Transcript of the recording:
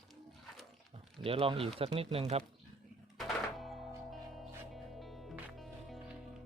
เดี๋ยวลองอีกสักนิดนึงครับ